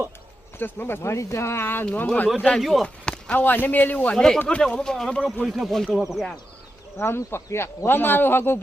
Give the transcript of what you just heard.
ચશ્મા બસમા. મરી જા, આ નો લોહી થઈ ગયો. આ વાને મેલી વાને. અરે પકડ, અરે પકડ, પોલીસને ફોન કરવા. યાર, હા, હું પકડી રાખું. હો, મારો હગો.